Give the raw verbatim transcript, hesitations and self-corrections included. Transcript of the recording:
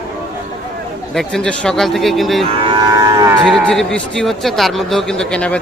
দেখছেন যে সকাল থেকে কিন্তু ঝিরি ঝিরি বৃষ্টি হচ্ছে, তার মধ্যেও কিন্তু কেনা।